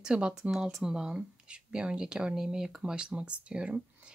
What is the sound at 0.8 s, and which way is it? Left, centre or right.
Speech, centre.